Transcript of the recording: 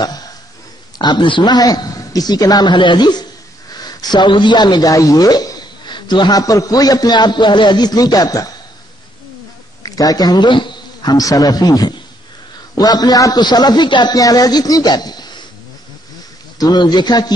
आपने सुना है किसी के नाम अहले हदीस? सऊदिया में जाइए तो वहां पर कोई अपने आप को अहले हदीस नहीं कहता। क्या कहेंगे? हम सलफी हैं। वो अपने आप को सलफी कहते हैं, अहले हदीस नहीं कहते। तो उन्होंने देखा कि।